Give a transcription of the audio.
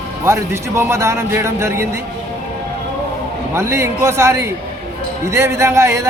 వారి దిష్టి బొమ్మ దానం చేయడం జరిగింది. మళ్ళీ ఇంకోసారి ఇదే విధంగా ఏదైనా.